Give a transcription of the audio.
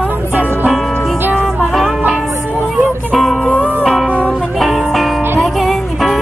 You got my heart, my soul, you can have it all. I'm on my knees, begging you please.